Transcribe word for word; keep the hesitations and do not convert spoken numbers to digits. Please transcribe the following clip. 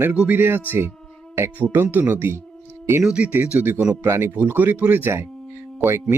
বনের গভীরে আছে এক ফুটন্ত নদী। এ নদীতে যদি কোনো প্রাণী ভুল করে পড়ে যায়, কয়েক মিনিট।